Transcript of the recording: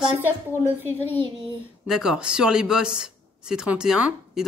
Enfin, sauf pour le février. Mais... D'accord. Sur les bosses, c'est 31. Et